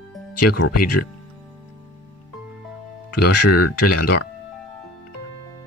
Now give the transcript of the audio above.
接口配置，主要是这两段。